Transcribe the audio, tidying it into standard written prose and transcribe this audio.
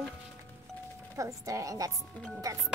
Poster, and that's.